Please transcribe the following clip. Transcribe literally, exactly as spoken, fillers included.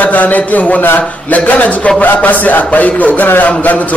Katã ne te ŋu na le Ghana dukɔ ƒe akpa sia akpa yi ke wògena ɖe amegãnutɔ.